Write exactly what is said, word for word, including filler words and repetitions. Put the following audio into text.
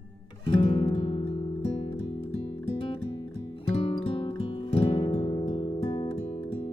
(no speech)